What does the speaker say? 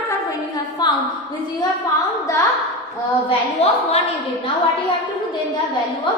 When you have found, means you have found the value of 1 unit. Now what you have to do, then the value of